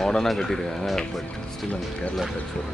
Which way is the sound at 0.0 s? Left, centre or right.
Centre.